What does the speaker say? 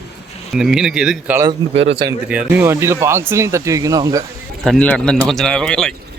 இந்த மீனுக்கு எதுக்கு கலர்னு பேர் வச்சாங்கன்னு தெரியாது. வண்டியில் பாக்ஸ்லையும் தட்டி வைக்கணும். அவங்க தண்ணியில் நடந்தால் இன்னும் கொஞ்சம் நேரம் வேலை.